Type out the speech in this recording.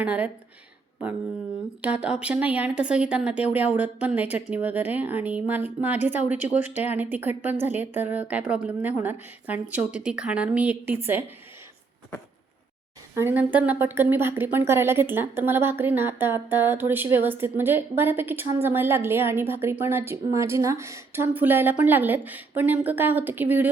आहेत. पण त्यात ऑप्शन नाही आहे आणि तसंही त्यांना ते एवढी आवडत पण नाही चटणी वगैरे. आणि माझीच आवडीची गोष्ट आहे आणि तिखट पण झाली आहे, तर काय प्रॉब्लेम नाही होणार, कारण शेवटी ती खाणार मी एकटीच आहे. आणि नंतर ना पटकन मी भाकरी पण करायला घेतला. तर मला भाकरी ना आता आता थोडीशी व्यवस्थित म्हणजे बऱ्यापैकी छान जमायला लागली आणि भाकरी पण माझी ना छान फुलायला पण लागलेत. पण नेमकं काय होतं की व्हिडिओ.